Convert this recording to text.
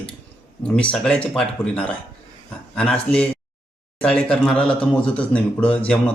मी सगळ्याचे पाठ पुरविणार आहे. आणि असले चाळे करणाराला तर मोजतच नाही मी. कुठं जेवणात.